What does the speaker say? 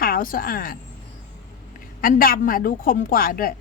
ขาวสะอาด อันดำอ่ะดูคมกว่าด้วย